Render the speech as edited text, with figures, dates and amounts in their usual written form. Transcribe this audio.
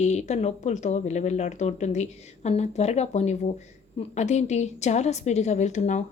ఇక నొప్పులతో విలవిల్లాడుతూ ఉంటుంది. అన్న త్వరగా పోనివ్వు. అదేంటి చాలా స్పీడ్గా వెళ్తున్నావు?